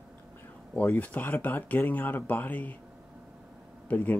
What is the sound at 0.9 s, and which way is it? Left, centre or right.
Speech, left.